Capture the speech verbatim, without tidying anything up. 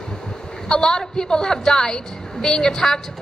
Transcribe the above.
A lot of people have died being attacked.